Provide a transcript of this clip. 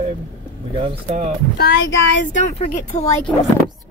We gotta stop. Bye, guys. Don't forget to like and subscribe.